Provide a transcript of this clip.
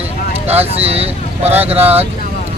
Kashi, Prayagraj.